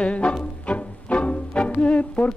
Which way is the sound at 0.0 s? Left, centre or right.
Left.